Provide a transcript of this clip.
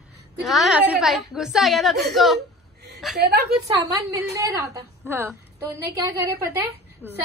हाँ आसिफ भाई, गुस्सा आ गया था तुमको। तेरा कुछ सामान मिल नहीं रहा था। हाँ। तो उनने क्या करे पता है?